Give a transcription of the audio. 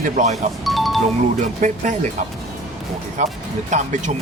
เรียบร้อยครับ ลงรูเดิมเป๊ะๆเลยครับ โอเคครับ เดี๋ยวตามไปชม